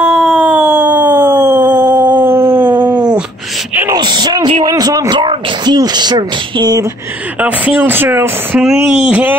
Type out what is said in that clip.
It'll send you into a dark future, kid. A future of free.